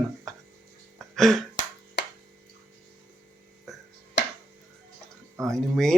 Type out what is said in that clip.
ഇനി മെയിൻ.